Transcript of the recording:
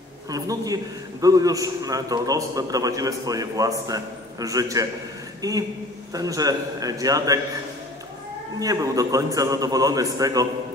Wnuki były już dorosłe, prowadziły swoje własne życie i tenże dziadek nie był do końca zadowolony z tego,